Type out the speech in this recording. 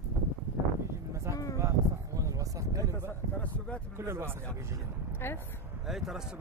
بيجي من مزرعة البقر بصفي هون الوسخ، ترسبات، كل الوسخ بيجي. اف. هي ترسبات.